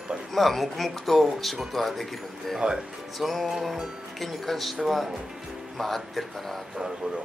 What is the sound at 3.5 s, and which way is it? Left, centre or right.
Music, centre.